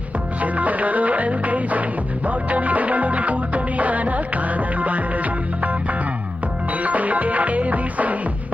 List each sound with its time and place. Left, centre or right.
0.4 s music: right